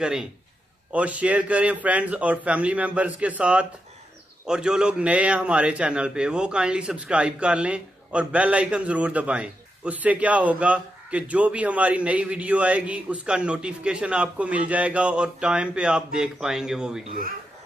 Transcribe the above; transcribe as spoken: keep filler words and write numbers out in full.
करें और शेयर करें फ्रेंड्स और फैमिली मेम्बर्स के साथ। और जो लोग नए हैं हमारे चैनल पे वो काइंडली सब्सक्राइब कर लें और बेल आइकन ज़रूर दबाएं। उससे क्या होगा कि जो भी हमारी नई वीडियो आएगी उसका नोटिफिकेशन आपको मिल जाएगा और टाइम पे आप देख पाएंगे वो वीडियो।